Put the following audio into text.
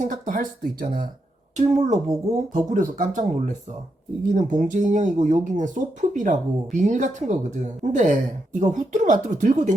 생각도 할 수도 있잖아. 실물로 보고 더 구려서 깜짝 놀랐어. 여기는 봉제 인형이고 여기는 소프비라고 비닐 같은 거거든. 근데 이거 후뚜루마뚜루 들고